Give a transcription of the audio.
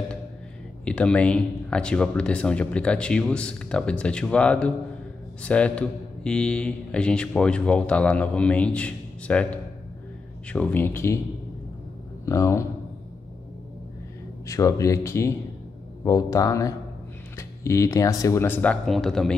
E também ativa a proteção de aplicativos, que estava desativado, certo? E a gente pode voltar lá novamente, certo? Deixa eu vir aqui, não, deixa eu abrir aqui, voltar, né? E tem a segurança da conta também.